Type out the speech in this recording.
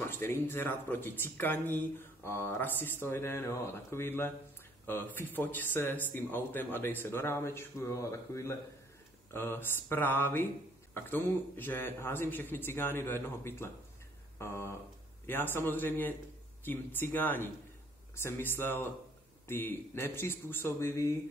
Máš ten inzerát proti cikaní a rasisto jeden, jo, a takovýhle. Fifoť se s tím autem a dej se do rámečku, jo, a takovýhle zprávy. A k tomu, že házím všechny cigány do jednoho pytle. Já samozřejmě tím cigáni jsem myslel ty nepřizpůsobivý.